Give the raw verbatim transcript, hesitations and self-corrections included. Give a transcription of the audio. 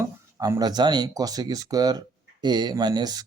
আমরা জানি cosec square A minus.